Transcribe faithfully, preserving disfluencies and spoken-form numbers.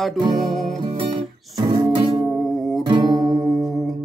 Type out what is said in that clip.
Do. Suudu.